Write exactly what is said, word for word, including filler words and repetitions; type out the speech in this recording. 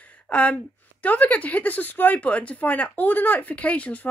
Um, don't forget to hit the subscribe button to find out all the notifications for